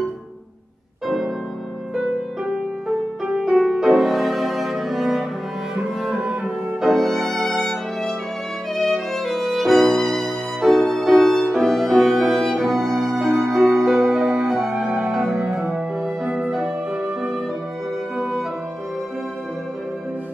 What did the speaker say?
(no speech)